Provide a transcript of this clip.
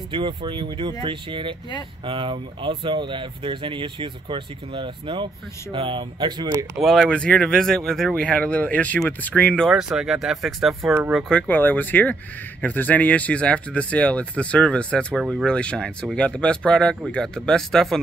Do it for you. We do appreciate it. Yeah. Also, that if there's any issues, of course, you can let us know. For sure. Actually, while I was here to visit with her, we had a little issue with the screen door, so I got that fixed up for her real quick while I was here. If there's any issues after the sale, it's the service. That's where we really shine. So we got the best product, we got the best stuff on